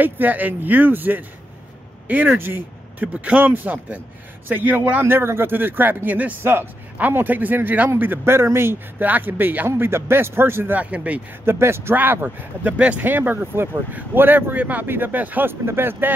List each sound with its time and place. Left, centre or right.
0.0 s speech: right
5.0 s speech: right
6.4 s speech: right
9.0 s speech: right
9.7 s speech: right
10.8 s speech: right
11.4 s speech: right
11.9 s speech: right
12.7 s speech: centre
13.0 s speech: right
15.6 s speech: right